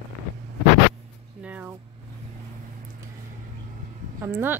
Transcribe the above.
Now, I'm not